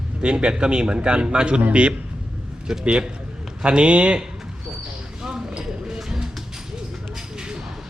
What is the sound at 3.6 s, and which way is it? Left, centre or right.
Speech, right.